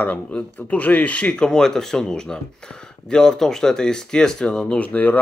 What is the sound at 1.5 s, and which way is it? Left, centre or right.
Speech, centre.